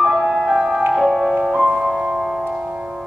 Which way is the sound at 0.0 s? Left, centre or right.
Centre.